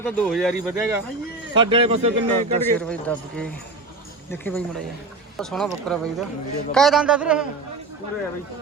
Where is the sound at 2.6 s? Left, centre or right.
Centre.